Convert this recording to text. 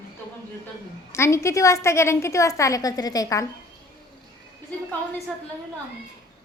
तो पण गिटर घेऊन. आणि किती वाजता गेले आणि किती वाजता आले कचरे ते काल? किती 6:45ला गेलो आम्ही.